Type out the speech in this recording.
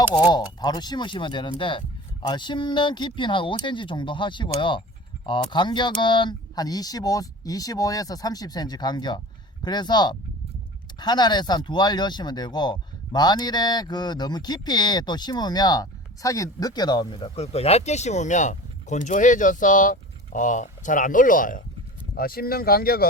하고 바로 심으시면 되는데, 심는 깊이는 한 5cm 정도 하시고요. 간격은 한 25에서 30cm 간격. 그래서 한 알에서 한 두 알 여시면 되고, 만일에 너무 깊이 또 심으면 삭이 늦게 나옵니다. 그리고 또 얇게 심으면 건조해져서 잘 안 올라와요. 심는 간격은